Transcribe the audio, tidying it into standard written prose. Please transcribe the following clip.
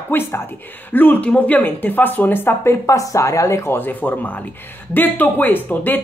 Acquistati. L'ultimo ovviamente Fassone sta per passare alle cose formali. Detto questo,